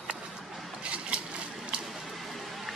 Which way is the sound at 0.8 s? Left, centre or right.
Right.